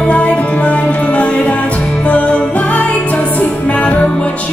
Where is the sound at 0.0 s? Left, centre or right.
Left.